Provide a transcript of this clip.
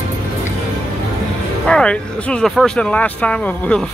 All right, this was the first and last time of Wheel of